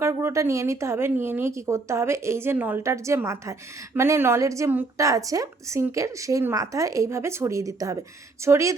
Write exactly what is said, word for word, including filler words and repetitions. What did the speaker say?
গুঁড়োটা নিয়ে নিতে হবে। নিয়ে নিয়ে কী করতে হবে, এই যে নলটার যে মাথায়, মানে নলের যে মুখটা আছে সিঙ্কের, সেই মাথায় এইভাবে ছড়িয়ে দিতে হবে। ছড়িয়ে।